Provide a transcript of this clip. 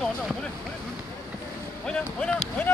Oyna, oyna, oyna.